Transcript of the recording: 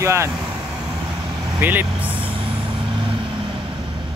Yuan Philips.